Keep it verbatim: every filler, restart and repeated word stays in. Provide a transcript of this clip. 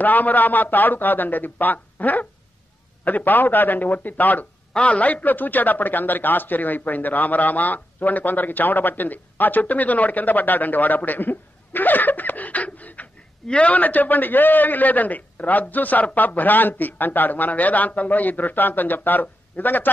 రామరామ తాడు కాదండి అది, పా అది పాము కాదండి, ఒట్టి తాడు. ఆ లైట్ లో చూచేటప్పటికి అందరికి ఆశ్చర్యం అయిపోయింది. రామరామ చూడండి, కొందరికి చెమట పట్టింది. ఆ చెట్టు మీద ఉన్నవాడు కింద పడ్డాడండి వాడు అప్పుడే. ఏమన్నా చెప్పండి, ఏమీ లేదండి. రజ్జు సర్ప భ్రాంతి అంటాడు మన వేదాంతంలో ఈ దృష్టాంతం చెప్తారు. నిజంగా.